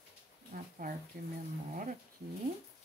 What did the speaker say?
A parte menor aqui.